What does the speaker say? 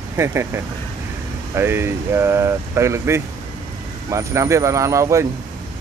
ហើយទៅលើកនេះមួយឆ្នាំទៀតបានមកវិញ។